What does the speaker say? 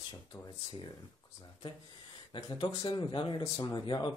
To već svi kako znate. Dakle, tog 7. januara sam ja.